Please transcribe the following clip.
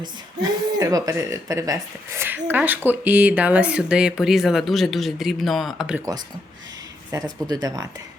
Ось, треба перевести кашку і дала сюди, порізала дуже-дуже дрібно абрикоску. Зараз буду давати.